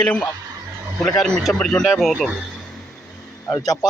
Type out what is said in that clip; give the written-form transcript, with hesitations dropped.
പുള്ളിക്കാരൻ മിച്ചം പിടിച്ചുകൊണ്ടേ പോകത്തുള്ളൂ. അത്.